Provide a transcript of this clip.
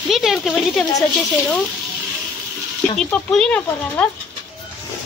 வீட்டில் இருக்க வெஜிடபிள்ஸ் வச்சு செய்கிறோம். இப்போ புதினா போடுறாங்க.